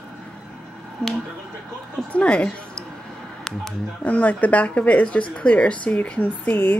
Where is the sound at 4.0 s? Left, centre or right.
Left.